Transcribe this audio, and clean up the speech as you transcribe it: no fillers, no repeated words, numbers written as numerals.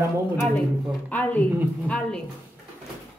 Ale, ale, ale.